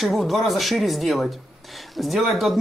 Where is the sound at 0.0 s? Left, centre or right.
Centre.